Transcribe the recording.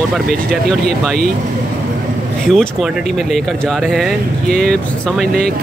पर बेची जाती है और ये भाई ह्यूज क्वांटिटी में लेकर जा रहे हैं। ये समझ लें।